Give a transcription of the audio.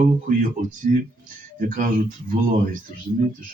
Є оці, як кажуть, вологість, розумієте, що